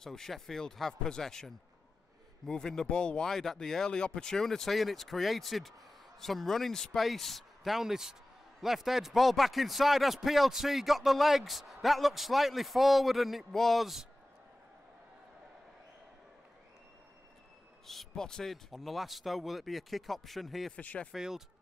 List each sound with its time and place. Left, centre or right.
0.0 s a man's voice: centre
17.8 s a man's voice: centre
20.7 s speech: centre
21.1 s a man's voice: centre